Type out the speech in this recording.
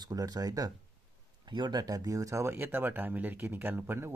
छ है त। यो डाटा दिएको छ। अब यताबाट हामीले के निकाल्नु पर्ने?